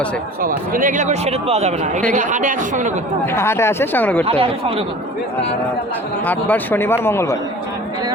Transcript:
আছে। সব আছে, কিন্তু এগুলো করে সেটা পাওয়া যাবে না, এগুলো হাটে আসে সংগ্রহ করতে হবে। হাটে আসে সংগ্রহ করতে হবে। হাটে আসে সংগ্রহ করতে হবে। হাটবার শনিবার, মঙ্গলবার।